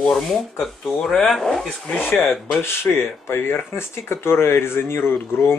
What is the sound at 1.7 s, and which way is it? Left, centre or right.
Speech, centre.